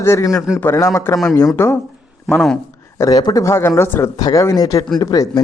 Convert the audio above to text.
జరిగినటువంటి పరిణామక్రమం ఏమిటో మనం రేపటి భాగంలో శ్రద్ధగా వినేటటువంటి ప్రయత్నం.